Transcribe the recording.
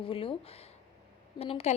నువ్వులు మనం.